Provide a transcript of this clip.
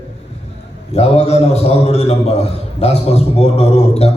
ಯಾವಾಗ ನಾವು ಸಾಂಗ್ ನೋಡಿದ್ವಿ, ನಮ್ಮ ಡಾನ್ಸ್ ಮಾಸ್ಟರ್ ಮೋಹನ್ ಅವರು ಕ್ಯಾಮ್ರಾ.